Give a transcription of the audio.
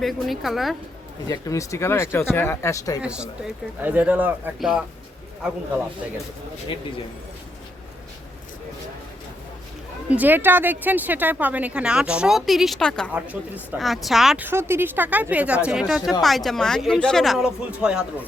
বেগুনি কালার। এই যে একটা মিষ্টি কালার, একটা হচ্ছে অ্যাশ টাইপের কালার। টাইপের। এই যে এটা হলো একটা আগুন কালার, দেখেন। Net design. যেটা দেখছেন সেটাই পাবেন এখানে 830 টাকা। 830 টাকা। আচ্ছা, 830 টাকায় পেয়ে যাচ্ছেন। এটা হচ্ছে পায়জামা, একদম সেরা। হলো ফুল 6 হাত রোল।